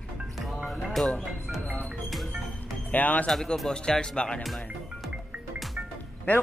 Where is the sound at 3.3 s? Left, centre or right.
Centre.